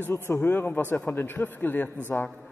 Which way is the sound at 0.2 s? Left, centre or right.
Left.